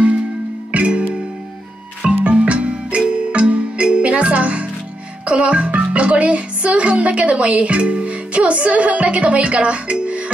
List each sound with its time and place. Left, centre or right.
0.7 s music: right